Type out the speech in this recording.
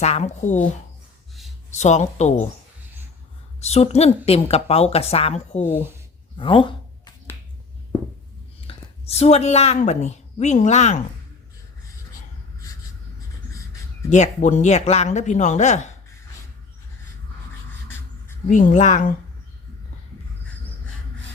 สามคู่ สองตัว สุดเงินเต็มกระเป๋ากับสามคู่ เอา ส่วนล่างบัดนี้ วิ่งล่าง แยกบนแยกล่างเด้อพี่น้องเด้อ วิ่งล่าง